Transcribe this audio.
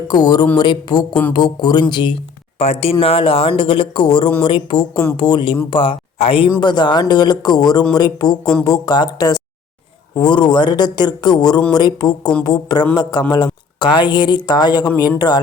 ஒரு முறை பூக்கும் பூ குறிஞ்சி. 14 ஆண்டுகளுக்கு ஒரு முறை பூக்கும் பூ லிம்பா. 50 ஆண்டுகளுக்கு ஒரு முறை பூக்கும் பூ காக்டஸ். ஒரு வருடத்திற்கு ஒரு முறை பூக்கும் பூ பிரம்ம கமலம். காய்கறி தாயகம் என்று.